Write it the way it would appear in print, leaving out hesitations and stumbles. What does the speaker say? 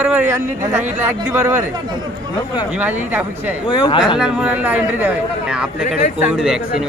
बरोबर, यांनी ते सांगितलं अगदी बरोबर आहे. ही माझी हीच अपेक्षा आहे, लहान लहान मुलांना एंट्री द्यावी. आपल्याकडे कोविड व्हॅक्सिन.